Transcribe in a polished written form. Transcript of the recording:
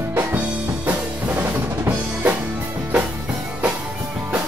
(no speech)